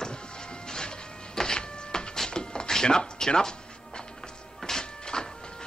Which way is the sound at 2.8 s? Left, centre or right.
Left.